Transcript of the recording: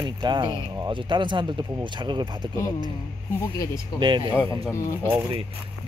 네. 아주 다른 사람들도 보면 자극을 받을 것 같아. 본보기가 되실 것 네네. 같아요. 아, 감사합니다. 우리.